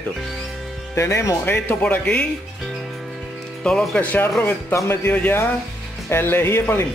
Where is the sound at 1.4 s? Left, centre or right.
Left.